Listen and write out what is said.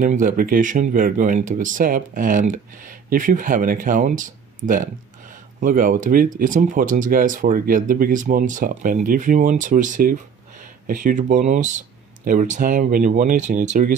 The application, we are going to the app, and if you have an account, then log out of it. It's important, guys, for get the biggest bonus up, and if you want to receive a huge bonus every time when you want it, you need to register.